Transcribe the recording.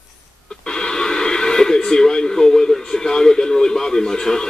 Okay, so you ride in cold weather in Chicago doesn't really bother you much, huh?